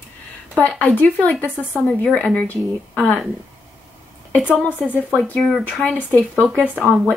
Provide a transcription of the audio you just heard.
But I do feel like this is some of your energy. It's almost as if like you're trying to stay focused on what